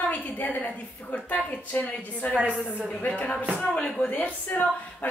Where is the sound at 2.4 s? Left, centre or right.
Right.